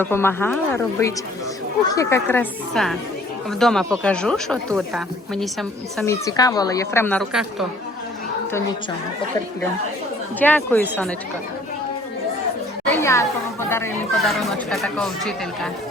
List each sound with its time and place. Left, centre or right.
0.0 s a woman's voice: centre
10.4 s a woman's voice: centre
12.8 s a woman's voice: centre